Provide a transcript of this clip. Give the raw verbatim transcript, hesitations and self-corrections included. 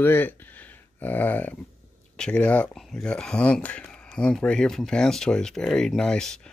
It. Uh, check it out. We got Hunk. Hunk right here from Fans Toys. Very nice.